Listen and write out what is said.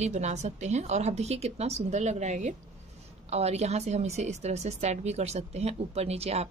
बना सकते हैं। और आप देखिए कितना सुंदर लग रहा है ये। और यहाँ से हम इसे इस तरह से सेट भी कर सकते हैं, ऊपर नीचे आप।